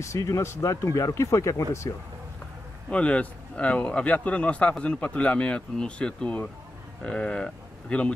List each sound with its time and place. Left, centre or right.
0.0 s speech: left
2.9 s a man's voice: centre